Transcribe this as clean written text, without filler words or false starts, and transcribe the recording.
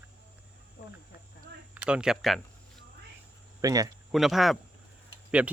ต้นแคบกัน ต้นแคบกัน เป็นไง คุณภาพ